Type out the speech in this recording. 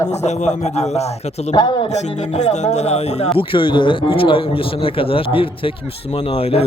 Devam ediyor. Katılım düşündüğümüzden daha iyi. Bu köyde 3 ay öncesine kadar bir tek Müslüman aile.